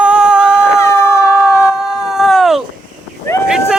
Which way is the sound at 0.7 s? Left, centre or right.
Left.